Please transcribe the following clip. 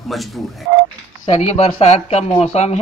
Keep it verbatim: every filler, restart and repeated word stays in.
मजबूर हैं। सर, ये बरसात का मौसम है।